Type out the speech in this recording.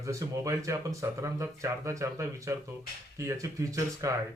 जसे मोबाईलचे आपण 17दा चारदा चारदा विचारतो की याचे फीचर्स काय.